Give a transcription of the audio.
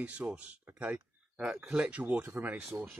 Source, okay? Collect your water from any source.